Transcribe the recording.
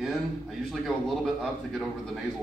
In, I usually go a little bit up to get over the nasal.